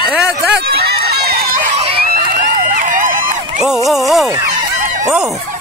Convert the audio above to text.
Oh, oh, oh. Oh.